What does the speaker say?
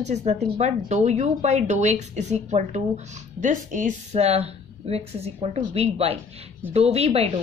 Is nothing but dou u by dou x is equal to, this is ux is equal to vy, dou v by dou.